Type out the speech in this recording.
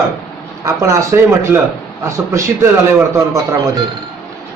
आपण असंही म्हटलं, असं प्रसिद्ध झालंय वर्तमानपत्रामध्ये.